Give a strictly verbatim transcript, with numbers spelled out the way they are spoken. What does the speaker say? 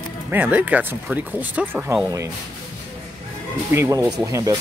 Man, they've got some pretty cool stuff for Halloween. We need one of those little handbaskets.